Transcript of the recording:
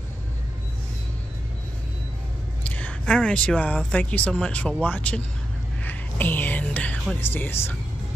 All right, you all. Thank you so much for watching. And what is this?